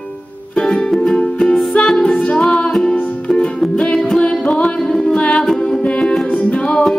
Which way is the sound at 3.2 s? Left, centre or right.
Left.